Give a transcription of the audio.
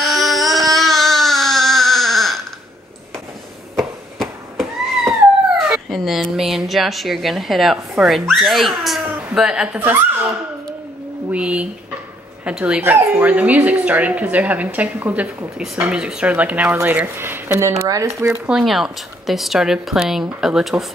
And then me and Joshy are gonna head out for a date. But at the festival, we had to leave right before the music started because they're having technical difficulties. So the music started like an hour later. And then right as we were pulling out, they started playing A Little